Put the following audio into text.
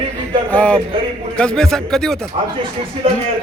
कसबे साहेब कधी होतात? आमचे शिरसीला.